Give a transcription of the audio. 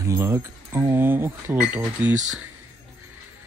And look, oh, little doggies.